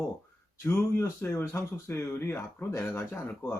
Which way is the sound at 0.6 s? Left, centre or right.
Left.